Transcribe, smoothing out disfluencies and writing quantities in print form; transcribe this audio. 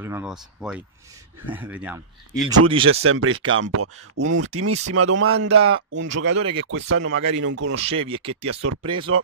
Prima cosa, poi vediamo. Il giudice è sempre il campo. Un'ultimissima domanda, un giocatore che quest'anno magari non conoscevi e che ti ha sorpreso?